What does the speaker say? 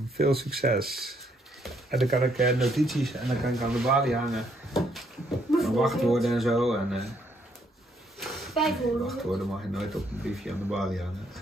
Veel succes. En dan kan ik notities en dan kan ik aan de balie hangen. Mijn wachtwoorden en zo. En Vijf woorden. Wachtwoorden mag je nooit op een briefje aan de balie hangen.